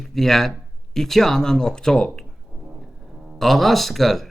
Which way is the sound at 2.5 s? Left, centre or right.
Right.